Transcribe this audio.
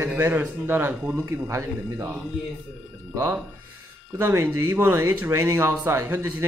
Had better를 쓴다는 그 느낌을 가지면 됩니다. 이해했어요. 그런가? 그 다음에 이제 2번은 It's raining outside. 현재 진행.